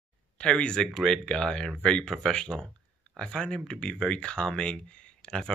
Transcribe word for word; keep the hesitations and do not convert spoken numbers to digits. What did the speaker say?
Terry is a great guy and very professional. I find him to be very calming, and I found